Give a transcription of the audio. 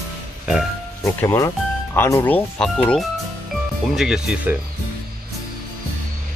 예, 이렇게 하면은 안으로 밖으로 움직일 수 있어요.